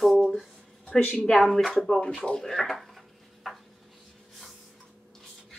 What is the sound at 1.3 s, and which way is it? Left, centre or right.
Speech, centre.